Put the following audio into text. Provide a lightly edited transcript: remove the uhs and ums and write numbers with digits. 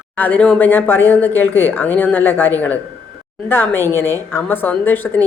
അതിനു മുമ്പേ ഞാൻ പറയുന്നത് കേൾക്ക്, അങ്ങനെയൊന്നല്ല കാര്യങ്ങൾ. എന്താ അമ്മ ഇങ്ങനെ? അമ്മ സ്വന്തം ഇഷ്ടത്തിന്.